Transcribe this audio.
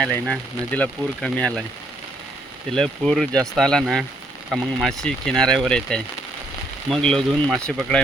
आलाय ना, नदीला पूर कमी आलाय. तिला पूर जास्त आला ना का मग माशी किनाऱ्यावर येत आहे, मग लोधून मासे पकडाय.